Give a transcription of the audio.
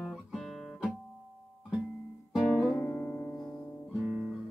(no speech)